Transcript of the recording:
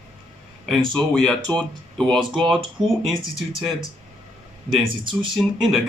And so we are told it was God who instituted the institution in the